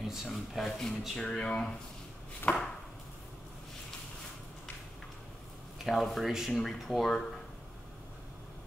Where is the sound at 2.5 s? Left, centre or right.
Centre.